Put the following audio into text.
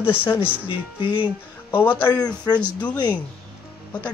The sun is sleeping. Oh, what are your friends doing? What are